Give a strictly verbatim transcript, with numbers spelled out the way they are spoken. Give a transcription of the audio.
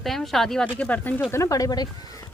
हैं शादी वादी के बर्तन जो होते हैं ना बड़े बड़े।